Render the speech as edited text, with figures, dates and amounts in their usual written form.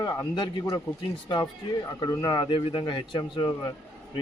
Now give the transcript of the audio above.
అందరికీ కూడా కుకింగ్ స్టాఫ్కి అక్కడ ఉన్న అదేవిధంగా హెచ్ఎంస్.